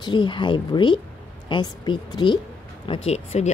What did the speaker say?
Trihybrid sp3. Okey, so dia